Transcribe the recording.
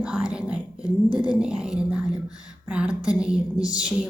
ഭാരങ്ങൾ എന്തു തന്നെയായിരുന്നാലും പ്രാർത്ഥനയിൽ നിശ്ചയം.